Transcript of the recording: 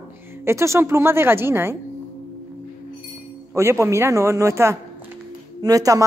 Estos son plumas de gallina, ¿eh? Oye, pues mira, no está mal.